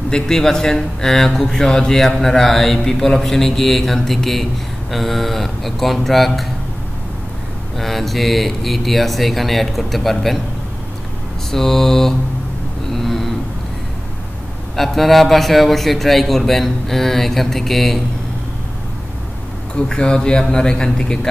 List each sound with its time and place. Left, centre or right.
0.1 s a man's voice: centre
7.7 s a man's voice: centre
11.5 s a man's voice: centre
12.9 s a sound: centre
14.8 s a man's voice: centre
19.9 s a man's voice: centre